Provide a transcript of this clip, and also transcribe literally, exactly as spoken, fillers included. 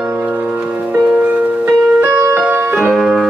(no speech)